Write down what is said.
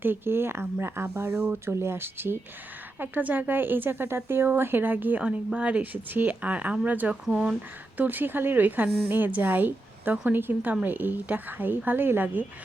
থেকে আমরা আবারও চলে আসছি একটা জায়গায়। এই জায়গাটাতেও এর আগে অনেকবার এসেছি। আর আমরা যখন তুলসীখালীর ওইখানে যাই তখনই কিন্তু আমরা এইটা খাই, ভালোই লাগে।